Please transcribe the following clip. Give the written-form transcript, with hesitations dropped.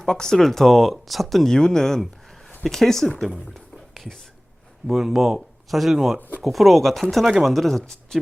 박스를 더 샀던 이유는 이 케이스 때문입니다. 케이스. 뭐 사실 뭐 고프로가 탄탄하게 만들어졌지만.